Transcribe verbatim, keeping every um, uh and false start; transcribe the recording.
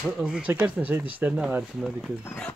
Hızlı çekersen şey dişlerini ağrıtına dikkat et.